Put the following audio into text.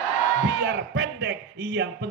Biar pendek, yang penting.